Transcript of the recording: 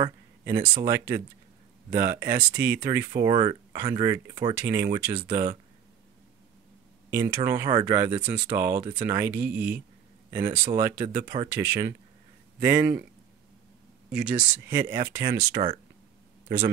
And it selected the ST3400 14A, which is the internal hard drive that's installed. It's an IDE, and it selected the partition. Then you just hit F10 to start. There's a